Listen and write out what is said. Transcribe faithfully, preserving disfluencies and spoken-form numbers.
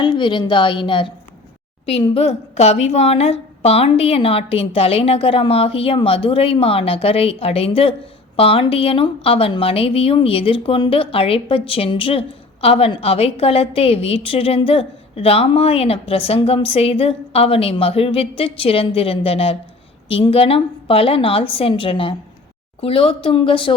நல்விருந்தாயினர். பின்பு கவிவாணர் பாண்டிய நாட்டின் தலைநகரமாகிய மதுரை மாநகரை அடைந்து பாண்டியனும் அவன் மனைவியும் எதிர்கொண்டு அழைப்பச் சென்று அவன் அவைக்களத்தே வீற்றிருந்து இராமாயணப் பிரசங்கம் செய்து அவனை மகிழ்வித்துச் சிறந்திருந்தனர். இங்ஙனம் பல நாள் சென்றன. குலோத்துங்க.